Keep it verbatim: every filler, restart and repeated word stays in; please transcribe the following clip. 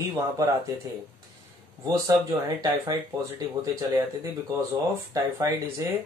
वहां पर आते थे, वो सब जो है टाइफाइड पॉजिटिव होते चले आते थे, because of typhoid is a।